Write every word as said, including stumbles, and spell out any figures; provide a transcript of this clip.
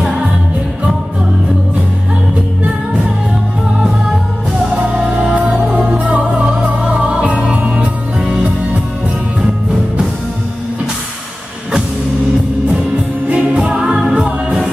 Alguien con tu luz al final de lo Y cuando el